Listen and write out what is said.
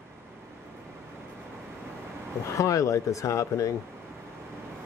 Of highlight that's happening.